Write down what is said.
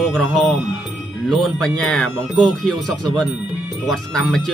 ក្រហមលួនបញ្ញាបង្គោលខៀវសុកសវិនទាត់ស្ដាំមួយជើង។